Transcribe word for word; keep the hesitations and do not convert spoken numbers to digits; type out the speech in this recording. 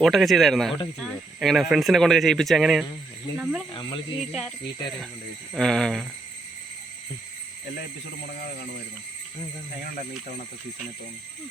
വോട്ടൊക്കെ ചെയ്തായിരുന്നാ? എങ്ങനെ ഫ്രണ്ട്സിനെ കൊണ്ടൊക്കെ ചെയ്യിപ്പിച്ച എങ്ങനെ? നമ്മൾ വീട്ടുകാരെ കൊണ്ട്. ആ. എല്ലാ എപ്പിസോഡും മുടങ്ങാതെ കാണുമായിരുന്നു. എങ്ങനെ ഉണ്ടായിരുന്നു ഈ തവണത്തെ സീസൺ ഇപ്പം?